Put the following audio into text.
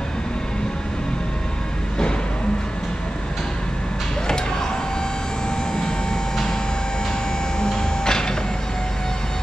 (no speech)